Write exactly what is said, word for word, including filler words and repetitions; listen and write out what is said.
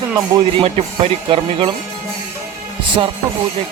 നമ്പൂതിരി മറ്റു പരികർമ്മികളും സർപ്പപൂജ.